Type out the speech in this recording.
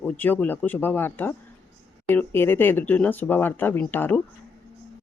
ఉద్యోగులకు శుభవార్త. మీరు ఏదైతే ఎదురుతున్న శుభవార్త వింటారు.